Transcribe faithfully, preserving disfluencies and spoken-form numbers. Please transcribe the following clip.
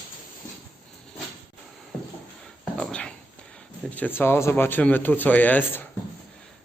Dobra. Wiecie co? Zobaczymy tu, co jest.